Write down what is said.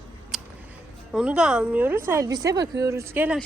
Onu da almıyoruz. Elbise bakıyoruz. Gel.